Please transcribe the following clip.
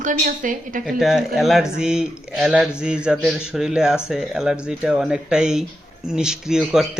আছে, এটা অ্যালার্জি যাদের শরীরে আছে অ্যালার্জিটা অনেকটাই নিষ্ক্রিয় করতে।